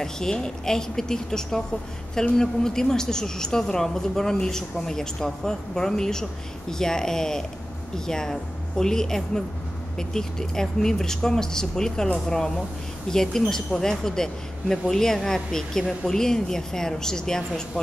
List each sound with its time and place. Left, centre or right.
0.0 s a woman's voice: centre
13.1 s a woman's voice: centre